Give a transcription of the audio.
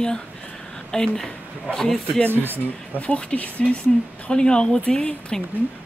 Hier ein Gläschen fruchtig süßen Trollinger Rosé trinken.